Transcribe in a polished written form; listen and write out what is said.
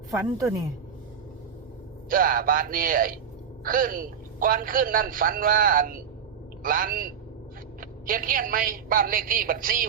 ฝันตัวนี้ จ้าบาดนี้ ขึ้นก่อนขึ้นนั่นฝันว่าอัน หลาน เฮ็ดเฮียนใหม่บ้านเลขที่บัด